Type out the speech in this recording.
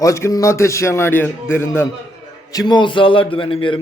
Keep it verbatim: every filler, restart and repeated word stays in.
Aşkının ateş yanar ya- derinden. Kim olsa ağlardı benim yerimde.